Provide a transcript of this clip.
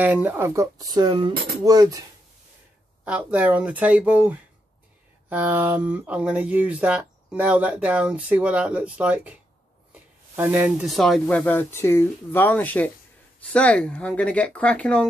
And I've got some wood out there on the table. I'm going to use that, nail that down, see what that looks like, and then decide whether to varnish it. So I'm going to get cracking on.